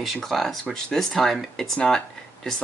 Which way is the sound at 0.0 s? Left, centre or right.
Centre.